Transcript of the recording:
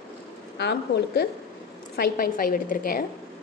ஆம் ஹோலுக்கு 5.5 எடுத்திருக்கேன்.